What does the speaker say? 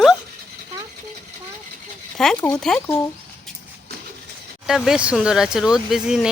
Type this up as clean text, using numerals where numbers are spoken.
Thank you, thank you. এটা বেশ সুন্দর আছে, রোদ বেশি নেই।